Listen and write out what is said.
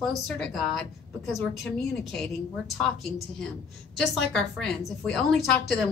Closer to God because we're communicating, we're talking to Him. Just like our friends. If we only talk to them